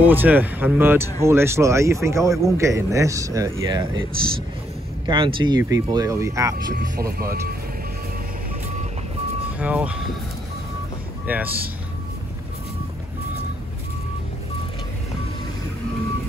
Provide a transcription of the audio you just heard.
Water and mud, all this, look, you think, oh, it won't get in this. Yeah, it's, guarantee you people, it'll be absolutely full of mud. Oh, yes.